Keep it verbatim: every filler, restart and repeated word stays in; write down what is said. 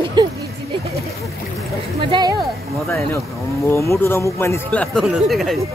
मजा आयो। मजा आयो नि हौ। अम्बो, मुटु त मुखमा निस्किला जस्तो हुँदैछ गाइस।